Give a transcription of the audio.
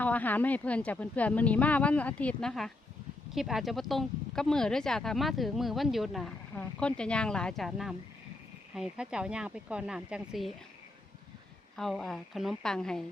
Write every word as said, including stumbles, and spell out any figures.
เอาอาหารมาให้เพื่อนจากเพื่อนๆมื้อนี้มาวันอาทิตย์นะคะ คลิปอาจจะบ่ตรงกับมื้อด้วยจ้ะถ้ามาถึงมื้อวันหยุดน่ะอ่าคนจะย่างหลายจ้ะน้ำ ให้เข้าเจ้าย่างไปก่อนน้ำจังสี เอาอ่าขนมปังให้